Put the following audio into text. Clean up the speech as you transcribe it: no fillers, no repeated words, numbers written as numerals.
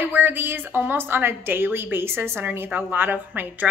I wear these almost on a daily basis underneath a lot of my